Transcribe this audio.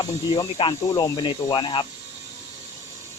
บางทีก็มีการตู้ลมไปในตัวนะครับ